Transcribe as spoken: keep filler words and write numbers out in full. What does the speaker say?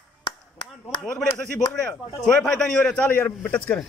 बहुत बढ़िया शशि, बहुत बढ़िया, कोई फायदा नहीं हो रहा, चल यार टच कर।